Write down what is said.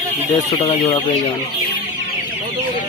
150 টাকা জোড়া পেয়ে যাবেন।